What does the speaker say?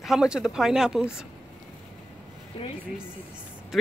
How much are the pineapples? 3 cedis.